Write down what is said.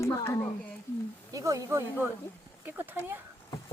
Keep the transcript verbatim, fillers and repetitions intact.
이거 이거 이거 깨끗하냐?